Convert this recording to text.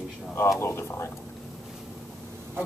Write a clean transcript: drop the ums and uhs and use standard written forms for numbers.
A little different wrinkle.